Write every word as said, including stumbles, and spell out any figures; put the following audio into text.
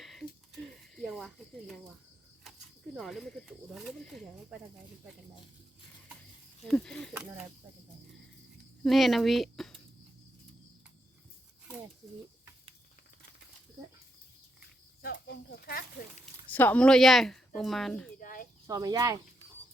เอียงวะมันคือเอียงวะมันคือหนอนหรือมันคือตู่ดอนหรือมันคือหยังมันไปทางไหนมันไปทางไหนมันขึ้นขึ้นอะไรไปทางไหน แน่นะวิ แม่ชีวิต เสาะมึงเลยยายประมาณ สอนไม่ยาย